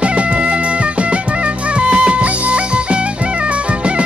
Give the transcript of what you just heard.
(no speech)